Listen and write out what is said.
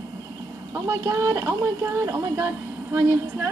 Oh my God, oh my God, oh my God. Tanya. He's not.